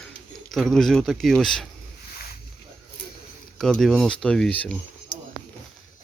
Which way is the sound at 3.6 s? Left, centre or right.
Centre.